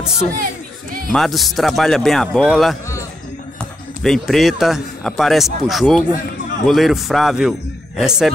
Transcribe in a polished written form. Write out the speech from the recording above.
Mados trabalha bem a bola. Vem Preta, aparece pro jogo. Goleiro Flávio recebe.